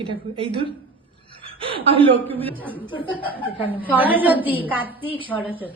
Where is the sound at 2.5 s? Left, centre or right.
Centre.